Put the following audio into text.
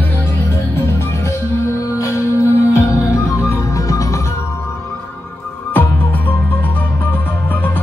(no speech)